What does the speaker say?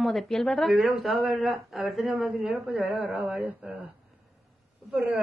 De piel, ¿verdad? Me hubiera gustado haber tenido más dinero, pues de haber agarrado varias para.